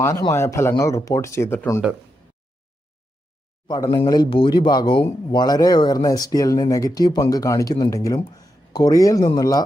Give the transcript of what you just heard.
സമാനമായ ഫലങ്ങൾ റിപ്പോർട്ട് ചെയ്തിട്ടുണ്ട്. പഠനങ്ങളിൽ ഭൂരിഭാഗവും വളരെ ഉയർന്ന HDLന് നെഗറ്റീവ് പങ്ക് കാണിക്കുന്നുണ്ടെങ്കിലും കൊറിയയിൽ നിന്നുള്ള